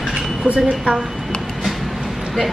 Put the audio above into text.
고생했다. 네.